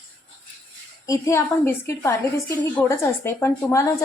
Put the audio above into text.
इथे आपण biscuit, Parle biscuit ही गोडच असते, पण तुम्हाला जर